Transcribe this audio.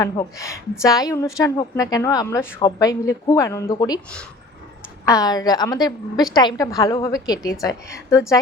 হোক, যাই অনুষ্ঠান হোক না কেন, আমরা সবাই মিলে খুব আনন্দ করি আর আমাদের বেশ টাইমটা ভালোভাবে কেটে যায়। তো যাই।